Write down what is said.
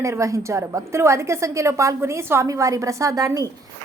నిర్వహించారు. భక్తులు అధిక సంఖ్యలో పాల్గొని స్వామివారి ప్రసాదాన్ని